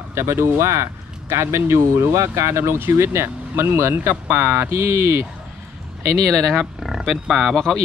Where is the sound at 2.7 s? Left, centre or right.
Right.